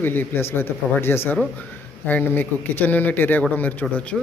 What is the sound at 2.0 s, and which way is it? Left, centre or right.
Speech, left.